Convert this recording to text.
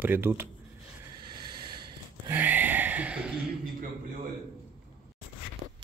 Придут. Тут такие ливни прям поливали.